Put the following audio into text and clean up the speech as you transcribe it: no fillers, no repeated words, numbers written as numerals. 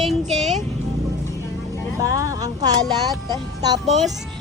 Palengke. Diba? Ang kalat. Tapos,